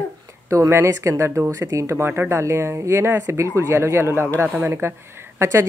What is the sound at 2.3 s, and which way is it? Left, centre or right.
Speech, right.